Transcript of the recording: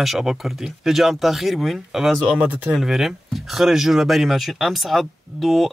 Aba Kurdî. Vêca em texîr bûyîn, ev ez û Amed tenê li vêrê. Xirê jûr ve berî me çûn. Em saet du